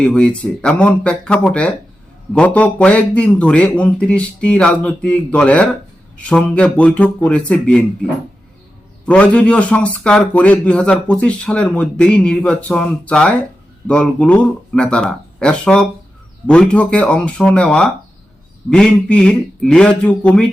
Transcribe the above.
হয়েছে। এমন প্রেক্ষাপটে গত কয়েকদিন ধরে 29টি রাজনৈতিক দলের সঙ্গে বৈঠক করেছে বিএনপি। প্রয়োজনীয় সংস্কার করে 2025 সালের মধ্যেই নির্বাচন চায় দলগুলোর নেতারা। এসব বৈঠকে অংশ নেওয়া বিএনপির লিয়াজু কমিটি।